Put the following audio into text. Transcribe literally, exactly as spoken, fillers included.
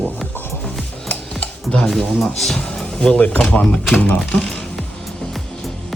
Великого. Далі у нас велика ванна кімната.